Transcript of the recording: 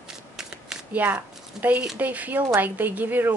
Yeah, they feel like they give you